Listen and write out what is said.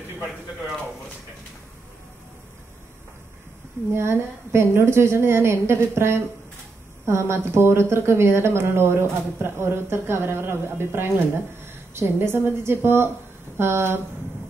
പഠിച്ചിട്ടൊക്കെ വേണോ വിമർശിക്കാൻ? ഞാൻ ഇപ്പം എന്നോട് ചോദിച്ചാൽ ഞാൻ എന്റെ അഭിപ്രായം മാത്രം. ഇപ്പോൾ ഓരോരുത്തർക്ക് വിനീതേട്ടൻ പറഞ്ഞുള്ള ഓരോ അഭിപ്രായം, ഓരോരുത്തർക്ക് അവരവരുടെ അഭിപ്രായങ്ങളുണ്ട്. പക്ഷെ എന്നെ സംബന്ധിച്ചിപ്പോൾ